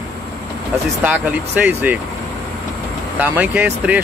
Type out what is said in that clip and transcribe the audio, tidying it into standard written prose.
As estacas ali pra vocês verem. Tamanho que é esse trecho.